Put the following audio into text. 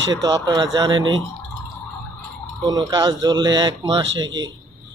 সে তো আপনারা জানেনই, কোনো কাজ ধরলে এক মাসে কি।